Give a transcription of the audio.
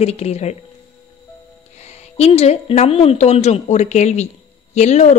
இருக்கிறீர்கள். இன்று நம்முன் தோன்றும் ஒரு கேள்வி, எல்லோரும்.